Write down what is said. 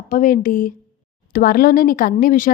చెప్పవేంటి? త్వరలోనే నీకు అన్ని విషయాలు.